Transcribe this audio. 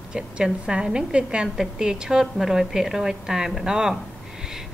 ចិនសែហ្នឹងគឺកាន់តែទាឆូត100%តែម្ដង។